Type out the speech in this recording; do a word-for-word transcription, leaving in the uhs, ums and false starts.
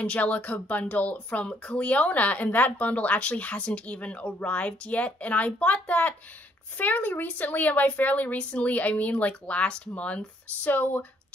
Angelica bundle from Clionadh, and that bundle actually hasn't even arrived yet, and I bought that fairly recently, and by fairly recently I mean like last month. So